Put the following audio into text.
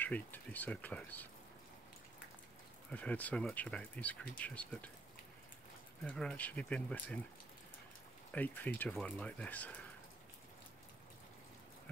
Treat to be so close. I've heard so much about these creatures, but never actually been within 8 feet of one like this.